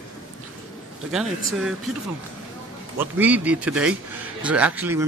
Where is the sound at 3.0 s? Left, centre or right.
Centre.